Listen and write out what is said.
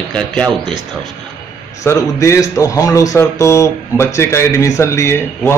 का क्या उद्देश्य था उसका? सर उद्देश्य तो हम लोग सर तो बच्चे का एडमिशन लिए, वह।